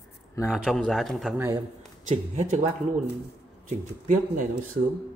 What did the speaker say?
Nào trong giá trong tháng này em chỉnh hết cho các bác luôn, chỉnh trực tiếp này nó sướng.